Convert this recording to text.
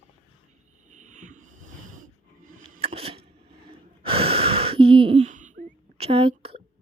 Çark.